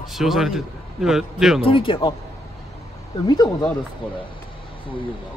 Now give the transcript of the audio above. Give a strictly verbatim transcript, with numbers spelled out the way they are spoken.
使用されてて、でレオの鳥取県、あ、見たことあるっす、これ。そういえば。